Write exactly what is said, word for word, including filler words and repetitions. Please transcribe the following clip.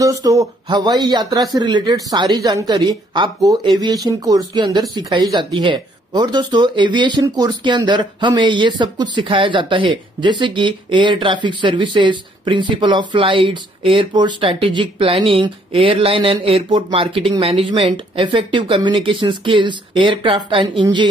दोस्तों, हवाई यात्रा से रिलेटेड सारी जानकारी आपको एविएशन कोर्स के अंदर सिखाई जाती है। और दोस्तों, एविएशन कोर्स के अंदर हमें ये सब कुछ सिखाया जाता है, जैसे कि air traffic services, principle of flights, airport strategic planning, airline and airport marketing management, effective communication skills, aircraft and engine.